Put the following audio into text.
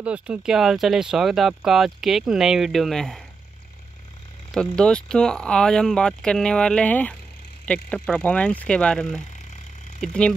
दोस्तों क्या हाल चाल है, स्वागत है आपका आज के एक नई वीडियो में। तो दोस्तों आज हम बात करने वाले हैं ट्रैक्टर परफॉर्मेंस के बारे में। इतनी।